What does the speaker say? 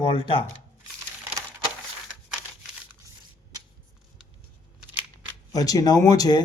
Volta. પછી નવમો છે.